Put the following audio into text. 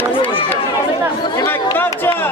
Demak, barcha.